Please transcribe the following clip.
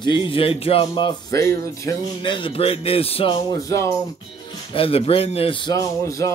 DJ dropped my favorite tune, and the Britney song was on. And the Britney song was on.